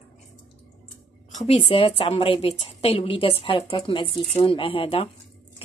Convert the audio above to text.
خبيزات تعمري به، تحطي الوليدات بحال هكاك مع الزيتون مع هذا.